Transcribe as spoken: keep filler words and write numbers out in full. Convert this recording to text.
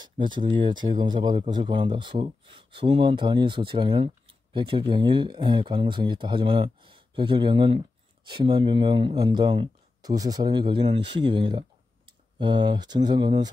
며칠 후에 재검사 받을 것을 권한다. 수, 수만 단위 수치라면 백혈병일 가능성이 있다. 하지만 백혈병은 십만 명당 두세 사람이 걸리는 희귀병이다. 어, 증상 없는.